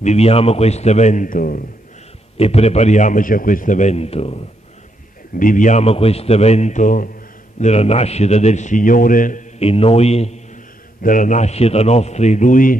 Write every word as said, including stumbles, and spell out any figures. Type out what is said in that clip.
Viviamo questo evento e prepariamoci a questo evento. Viviamo questo evento della nascita del Signore in noi, della nascita nostra in Lui.